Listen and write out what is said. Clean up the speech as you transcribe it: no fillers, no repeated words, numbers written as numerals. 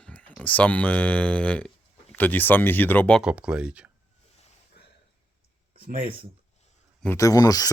Тоді сам і гідробак обклеїть. Смисл? Ну ти воно ж.